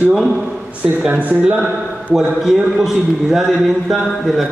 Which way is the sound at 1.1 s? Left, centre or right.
Right.